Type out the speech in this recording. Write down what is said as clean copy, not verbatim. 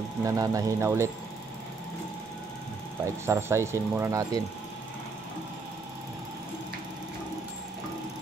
Nananahi na ulit. Pa-exercisein muna natin.